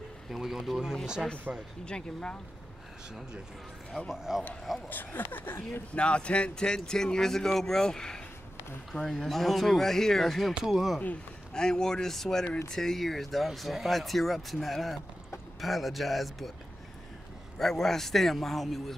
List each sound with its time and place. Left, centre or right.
0.3 s speech: centre
1.5 s speech: right
1.9 s speech: centre
4.1 s speech: centre
4.8 s speech: left
5.9 s speech: centre
11.5 s speech: centre
17.6 s speech: centre